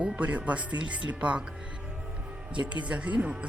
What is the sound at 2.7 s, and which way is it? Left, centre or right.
Speech, right.